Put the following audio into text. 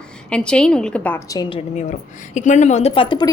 And chain உங்களுக்கு back chain ரெண்டுமே வரும். இதுக்கு முன்னாடி நம்ம வந்து 10 படி.